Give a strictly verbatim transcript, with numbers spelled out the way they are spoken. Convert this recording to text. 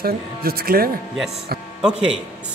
It's clear? Yes. Okay.